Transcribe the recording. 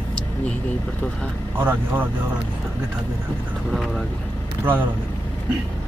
यहीं कहीं पर तो था। और आगे और आगे और आगे, आगे था, आगे था, आगे था, थोड़ा और आगे, थोड़ा और आगे।